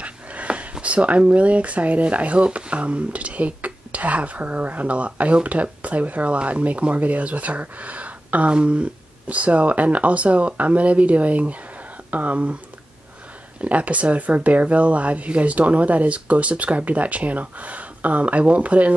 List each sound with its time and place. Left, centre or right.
0.0 s a sound: right
0.7 s speech: right
13.6 s speech: right